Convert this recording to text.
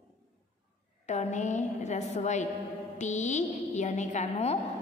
ટને રસવઈ T, યને Kano.